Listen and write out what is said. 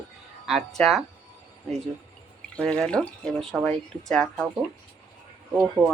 আর চা এই যে হয়ে গেল। এবার সবাই একটু চা খাবো। ওহো।